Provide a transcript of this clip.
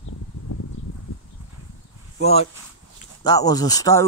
Right, that was a stone.